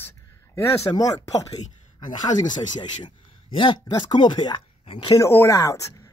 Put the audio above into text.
Yeah, so Mike Poppy and the Housing Association, yeah, best come up here and clean it all out.